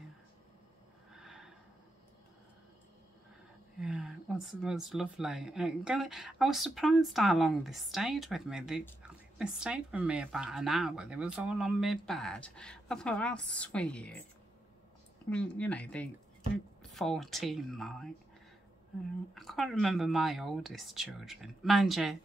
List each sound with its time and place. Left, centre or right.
1.2 s snort: centre
3.8 s speech: centre
15.2 s speech: centre
19.3 s speech: centre